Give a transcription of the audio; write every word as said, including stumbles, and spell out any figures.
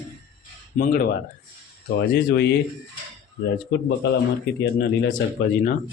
મંગળવાર. તો આજે જોઈએ રાજકોટ બકાલા માર્કેટ યાર્ડના લીલા શાકભાજીના.